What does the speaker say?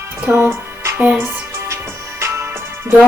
To jest.